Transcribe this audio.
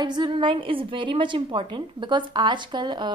509 is very much important because आजकल